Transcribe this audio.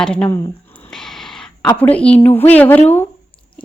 కారణం. అప్పుడు ఈ నువ్వు ఎవరు?